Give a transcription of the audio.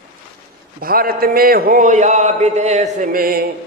भारत में हो या विदेश में।